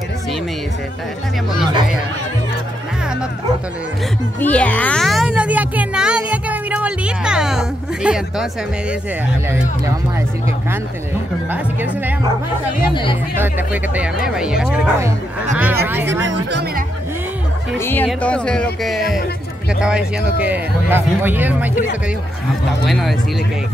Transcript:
Sí, me dice, está bien bonita ella. No, no tanto, le digo. Bien, no diga que nada, diga que me miro bonita. Y entonces me dice, le vamos a decir que cante. Le digo, va, si quieres se le llamo, va, está bien. Le digo. Entonces te fue que te llamé, va, y llegaste hoy. Sí me gustó, mira. Y entonces lo que estaba diciendo que oí el maestrito que dijo, ah, está bueno decirle que